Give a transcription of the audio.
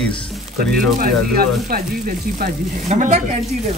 पनीर रोटी, आलू भाजी, वेजी भाजी। नम्रता कैंची दे।